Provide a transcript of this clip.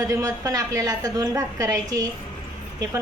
मधोमध पण आपल्याला आता दोन भाग करायचे, ते पण.